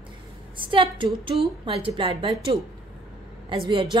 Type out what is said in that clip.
Step 2, 2 multiplied by 2. As we are